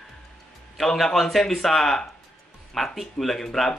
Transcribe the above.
Kalau nggak konsen bisa mati, ulangin.